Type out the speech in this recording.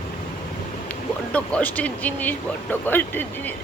বড্ড কষ্টের জিনিস, বড্ড কষ্টের জিনিস।